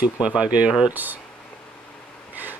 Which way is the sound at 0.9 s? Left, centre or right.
Right.